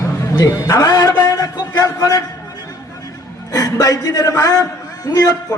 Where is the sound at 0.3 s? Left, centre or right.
Left.